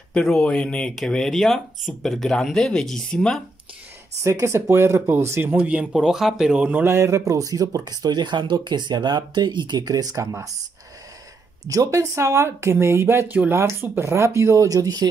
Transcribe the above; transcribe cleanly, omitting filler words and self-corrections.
Pero en Echeveria, súper grande, bellísima. Sé que se puede reproducir muy bien por hoja, pero no la he reproducido porque estoy dejando que se adapte y que crezca más. Yo pensaba que me iba a etiolar súper rápido. Yo dije,